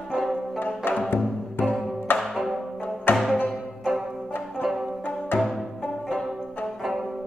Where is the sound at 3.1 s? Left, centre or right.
Left.